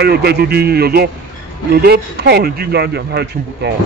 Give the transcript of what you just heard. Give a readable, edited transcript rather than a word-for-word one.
还有戴助听器，有时候靠很近跟他讲，他也听不到。